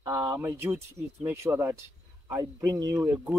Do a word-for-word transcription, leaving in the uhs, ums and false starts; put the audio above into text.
Uh, my duty is to make sure that I bring you a good.